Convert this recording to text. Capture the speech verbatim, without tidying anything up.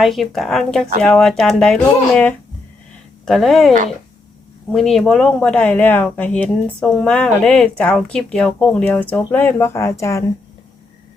ายคลิปก็อ้างจักสิเอาอาจารย์ใดลงแหน่ ก็เลย มื้อนี้บ่ลงบ่ได้แล้วก็เห็นส่งมาก็เลยจะเอาคลิปเดียวโค้งเดียวจบเลยแม่นบ่คะอาจารย์